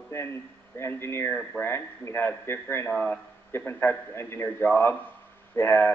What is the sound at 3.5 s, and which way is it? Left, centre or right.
A man's voice, left.